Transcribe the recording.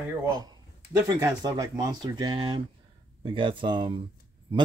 Here, well, different kind of stuff like Monster Jam. We got some.